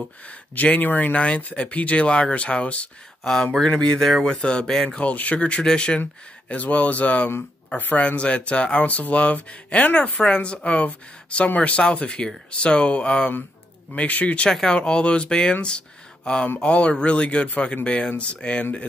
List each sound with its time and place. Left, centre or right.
0.3 s speech: left
3.5 s speech: centre
14.5 s speech: centre
16.5 s speech: left